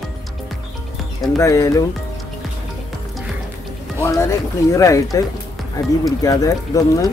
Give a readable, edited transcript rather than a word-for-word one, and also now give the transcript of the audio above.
എന്തായാലും വളരെ ക്ലിയറായിട്ട് അടി പിടിക്കാതെ ഇതൊന്ന്.